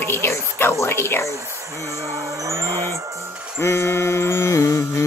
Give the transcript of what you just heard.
Eaters, go Wood Eaters!